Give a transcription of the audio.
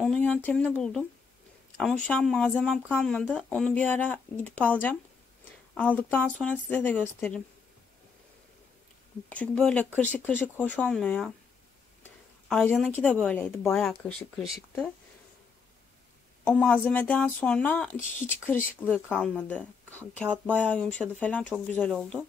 Onun yöntemini buldum. Ama şu an malzemem kalmadı. Onu bir ara gidip alacağım. Aldıktan sonra size de gösteririm. Çünkü böyle kırışık kırışık hoş olmuyor ya. Aycan'ınki de böyleydi. Bayağı kırışık kırışıktı. O malzemeden sonra hiç kırışıklığı kalmadı. Kağıt bayağı yumuşadı falan, çok güzel oldu.